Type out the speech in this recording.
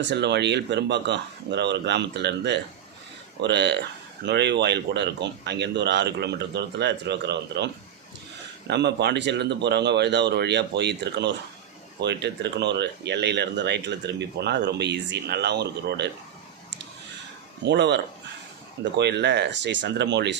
செல்லும் வழியில் பெரும்பாக்கங்கிற ஒரு கிராமத்திலேருந்து ஒரு நுழைவாயில் கூட இருக்கும். அங்கேருந்து ஒரு 6 கிலோமீட்டர் தூரத்தில் திருவக்கரை வந்துடும். நம்ம பாண்டிச்சேரியிலேருந்து போகிறவங்க வழுதாவூர் வழியாக போய் திருக்கனூர் போயிட்டு திருக்கனூர் எல்லையிலேருந்து ரைட்டில் திரும்பி போனால் அது ரொம்ப ஈஸி, நல்லாவும் இருக்குது ரோடு. மூலவர் இந்த கோயிலில் ஸ்ரீ சந்திரமௌலி.